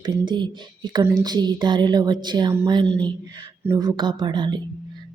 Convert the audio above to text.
చెప్పింది, ఇక నుంచి ఈ దారిలో వచ్చే అమ్మాయిల్ని నువ్వు కాపాడాలి.